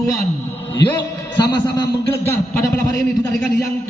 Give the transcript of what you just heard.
Yuk sama-sama menggelegar pada malam hari ini di tarikan yang